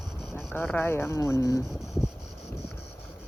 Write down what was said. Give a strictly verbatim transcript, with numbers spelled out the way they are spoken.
แล้วก็ไร่องุ่น